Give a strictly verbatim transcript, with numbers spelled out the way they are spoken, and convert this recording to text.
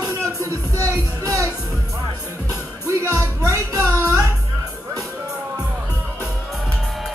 Coming up to the stage next, we got Great God.